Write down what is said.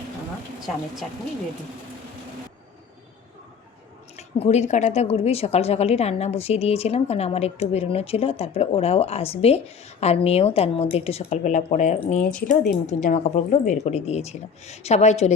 আমার চামের চাটনি রেডি। ঘড়ির কাঁটাতে ঘুরবি। সকাল সকালই রান্না বসিয়ে দিয়েছিলাম, কারণ আমার একটু বেরোনো ছিল, তারপরে ওরাও আসবে, আর মেয়েও তার মধ্যে একটু সকালবেলা পড়ে নিয়েছিল, দিয়ে নতুন জামা কাপড়গুলো বের করে দিয়েছিল। সবাই চলে।